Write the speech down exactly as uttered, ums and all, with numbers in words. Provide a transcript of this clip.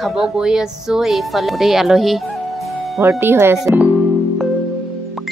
খাব গৈ আছো। এইফালে গোটেই আলহী ভৰ্তি হৈ আছে।